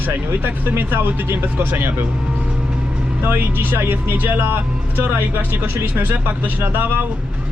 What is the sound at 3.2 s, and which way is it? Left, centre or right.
Speech, right.